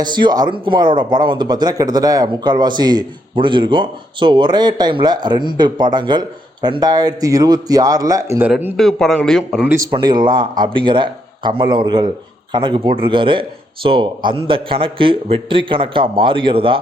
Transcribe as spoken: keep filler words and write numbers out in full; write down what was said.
SU அருண்குமாரோட படம் வந்து பார்த்தீங்கன்னா கிட்டத்தட்ட முக்கால்வாசி முடிஞ்சிருக்கும். ஸோ ஒரே டைமில் ரெண்டு படங்கள் ரெண்டாயிரத்தி இருபத்தி ஆறில் இந்த ரெண்டு படங்களையும் ரிலீஸ் பண்ணிடலாம் அப்படிங்கிற கமல் அவர்கள் கணக்கு போட்டிருக்காரு. ஸோ அந்த கணக்கு வெற்றி கணக்காக மாறுகிறதா?